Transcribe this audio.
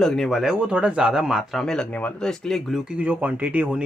लगने वाला है वो थोड़ा ज़्यादा मात्रा में लगने वाला है, तो इसके लिए ग्लू की जो क्वांटिटी होनी